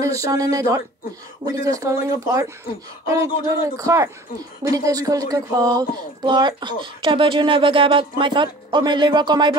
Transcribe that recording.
The sun in the dark. We did this calling apart. I go to the cart. We did this call call blart. But you never got back my thought or my lyric on my.